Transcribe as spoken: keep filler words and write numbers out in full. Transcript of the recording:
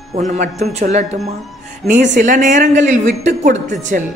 ஒன்று மட்டும் சொல்லட்டுமா? நீ சில நேரங்களில் விட்டு கொடுத்து செல்.